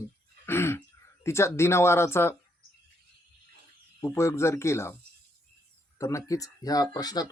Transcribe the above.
तिच्या दिनवाराचा उपयोग जर केला तर नक्कीच ह्या प्रश्नातून.